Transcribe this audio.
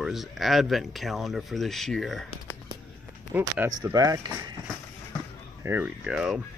His advent calendar for this year. Oh, that's the back. Here we go.